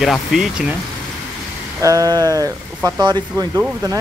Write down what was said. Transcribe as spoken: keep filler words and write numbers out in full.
Grafite, né? É, o Fattori ficou em dúvida, né?